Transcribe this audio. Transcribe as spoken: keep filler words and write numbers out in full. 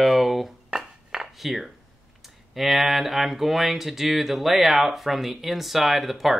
Go here. And I'm going to do the layout from the inside of the part.